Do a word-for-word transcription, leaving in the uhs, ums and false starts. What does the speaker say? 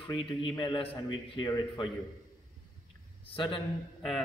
Free to email us and we'll clear it for you. Certain uh,